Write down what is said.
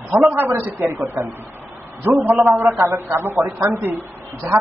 ଭଲ ଭାବରେ ସେ ତିଆରି କରିଥାନ୍ତି। ଯେଉଁ ଭଲ ଭାବରେ କାମ କରିଥାନ୍ତି, ଯାହା।